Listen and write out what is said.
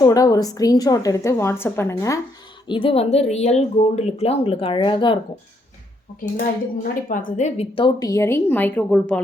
ஒரு ஸ்க்ரீன்ஷாட் எடுத்து வாட்ஸ்அப் பண்ணுங்கள். இது வந்து ரியல் கோல்டு லுக்கில் உங்களுக்கு அழகாக இருக்கும். ஓகேங்களா? இதுக்கு முன்னாடி பார்த்தது without earring micro gold.